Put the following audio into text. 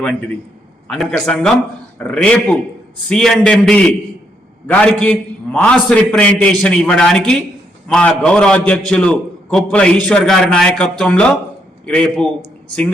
వంటిది. అనేక సంఘం రేపు C&MD గారికి మాస్ రిప్రజెంటేషన్ ఇవ్వడానికి మా గౌరవ అధ్యక్షులు కొప్పుల ఈశ్వర్ గారి నాయకత్వంలో రేపు.